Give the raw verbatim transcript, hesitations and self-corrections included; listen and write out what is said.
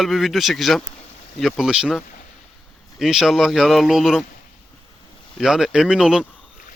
Bir video çekeceğim yapılışını. İnşallah yararlı olurum. Yani emin olun.